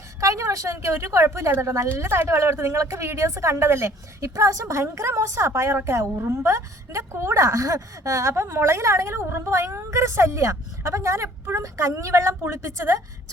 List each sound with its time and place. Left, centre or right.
0.2 s a woman's voice: right